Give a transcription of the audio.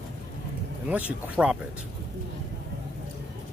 Unless you crop it.